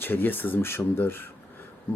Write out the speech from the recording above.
İçeriye sızmışımdır.